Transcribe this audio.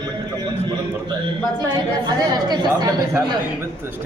Funds ಬರೋದು ಬರ್ತಾ ಇದೆ. ಬರ್ತಾ ಇದೆ. ಅದೇ ಅಷ್ಟೇ sir. Problem is happening with.